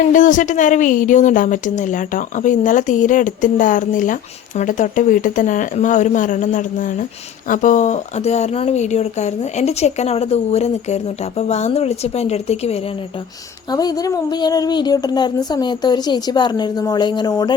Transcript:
2 ദിവസമായിട്ട് നേരെ വീഡിയോ ഒന്നും ഇടാൻ പറ്റുന്നില്ല കേട്ടോ. അപ്പോൾ ഇന്നലെ തീരെ എടുത്തിട്ടുണ്ടായിരുന്നില്ല. നമ്മുടെ തൊട്ട് വീട്ടിൽ തന്നെ ഒരു മരണം നടന്നതാണ്. അപ്പോൾ അത് കാരണമാണ് വീഡിയോ എടുക്കാമായിരുന്നു. എന്റെ ചെക്കൻ അവിടെ ദൂരെ നിൽക്കായിരുന്നു കേട്ടോ. അപ്പോൾ വാന്ന് വിളിച്ചപ്പോൾ എന്റെ അടുത്തേക്ക് വരികയാണ് കേട്ടോ. അപ്പോൾ ഇതിന് മുമ്പ് ഞാനൊരു വീഡിയോ ഇട്ടിട്ടുണ്ടായിരുന്ന സമയത്ത് ഒരു ചേച്ചി പറഞ്ഞിരുന്നു, മോളെ ഇങ്ങനെ ഓട.